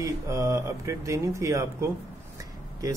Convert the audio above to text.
Update देनी थी आपको कि।